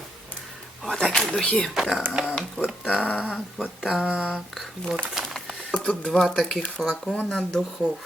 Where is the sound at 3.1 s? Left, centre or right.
Centre.